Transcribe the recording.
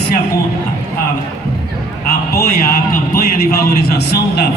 Apoia a campanha de valorização da